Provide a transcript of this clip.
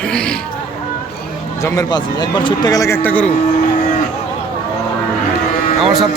জন্মের পাশে একবার ছুটতে গেলে একটা গরু আমার সব।